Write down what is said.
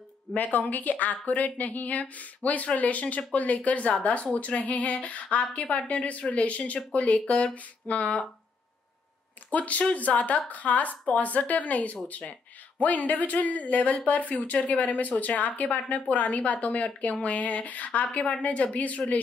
मैं कहूँगी कि एक्यूरेट नहीं है। वो इस रिलेशनशिप को लेकर ज़्यादा सोच रहे हैं। आपके पार्टनर इस रिलेशनशिप को लेकर कुछ ज़्यादा खास पॉजिटिव नहीं सोच रहे हैं। वो इंडिविजुअल लेवल पर फ्यूचर के बारे में सोच रहे हैं। आपके पार्टनर पुरानी बातों में अटके हुए हैं। आपके पार्टनर जब भी इस